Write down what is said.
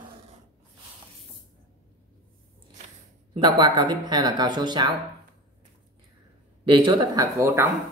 Chúng ta qua câu tiếp theo là câu số 6. Điền số tích hợp vô trống.